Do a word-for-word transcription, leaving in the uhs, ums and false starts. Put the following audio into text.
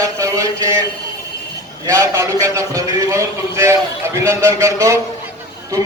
चळवळीचे या तालुक्याचा प्रतिनिधी म्हणून तुमचे अभिनंदन करतो.